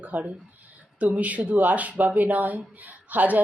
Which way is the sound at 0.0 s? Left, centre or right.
Right.